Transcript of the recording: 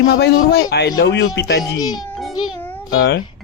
भाई, दूर भाई। I love you पिताजी।